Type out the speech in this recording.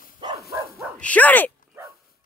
Shut it!